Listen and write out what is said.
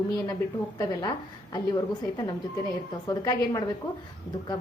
ಭೂಮಿಯನ್ನು ಬಿಟ್ಟು ಹೋಗ್ತವೆಲ್ಲ, ಅಲ್ಲಿವರೆಗೂ ಸಹಿತ ನಮ್ಮ ಜೊತೆನೇ ಇರ್ತಾವೆ. ಸೊ ಅದಕ್ಕಾಗಿ ಏನು ಮಾಡಬೇಕು? ದುಃಖ.